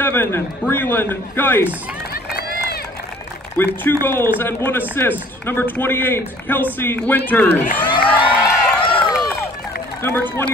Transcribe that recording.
7, Breland Geist. With 2 goals and 1 assist, number 28, Kelsey Winters. Number 20.